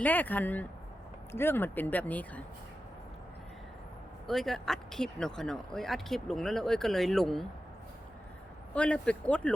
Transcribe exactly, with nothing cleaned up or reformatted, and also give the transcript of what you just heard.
แรกคัน เรื่องมันเป็นแบบนี้ค่ะ เอ้ยก็อัดคลิปเนาะค่ะเนาะเอ้ยอัดคลิปลงแล้วแล้วเอ้ยก็เลยหลง เอ้ยแล้วไปกด